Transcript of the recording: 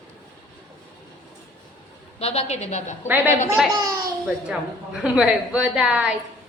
બાબા કે દે, બાબા. Bye bye bye, બસ જાઓ, by બધાય.